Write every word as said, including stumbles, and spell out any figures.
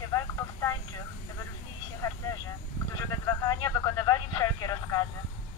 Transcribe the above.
Walk powstańczych wyróżnili się harcerze, którzy bez wahania wykonywali wszelkie rozkazy.